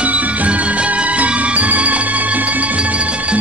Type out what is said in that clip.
(no speech)